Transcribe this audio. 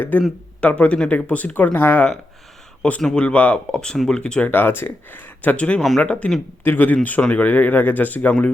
দেন তারপরে তিনি এটাকে প্রসিড করেন, হ্যাঁ প্রশ্ন ভুল বা অপশান ভুল কিছু একটা আছে, যার জন্য এই মামলাটা তিনি দীর্ঘদিন শুনানি করেন। এর আগে জাস্টিস গাঙ্গুলি।